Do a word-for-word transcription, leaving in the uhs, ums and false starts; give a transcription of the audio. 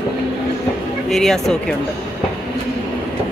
ഏരിയാസും ഒക്കെ ഉണ്ട്.